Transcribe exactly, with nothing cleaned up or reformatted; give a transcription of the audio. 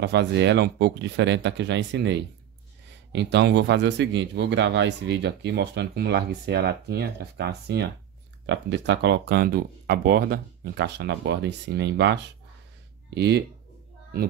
Para fazer ela um pouco diferente da que eu já ensinei. Então vou fazer o seguinte, vou gravar esse vídeo aqui mostrando como larguicei a latinha para ficar assim, ó, para poder estar colocando a borda, encaixando a borda em cima e embaixo. E no